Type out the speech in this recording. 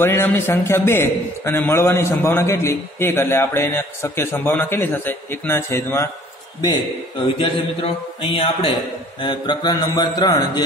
પરિણામની સંખ્યા 2 અને મળવાની સંભાવના કેટલી? 1. એટલે આપણે એને શક્ય સંભાવના કેટલી થશે? 1ના છેદમાં 2. તો વિદ્યાર્થી મિત્રો, અહીંયા આપણે પ્રકરણ નંબર 3 જે